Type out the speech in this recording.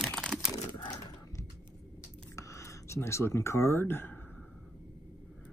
Here. It's a nice looking card.